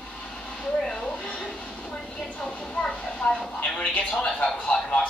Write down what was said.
Through when he gets home from work at 5 o'clock. And when he gets home at 5 o'clock and walks